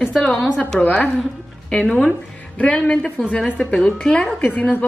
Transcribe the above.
Esto lo vamos a probar en un... ¿Realmente funciona este pedul? Claro que sí, nos va.